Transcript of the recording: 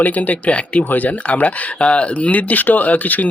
কিন্তু একটু অ্যাক্টিভ হয়ে যান। আমরা নির্দিষ্ট কিছু।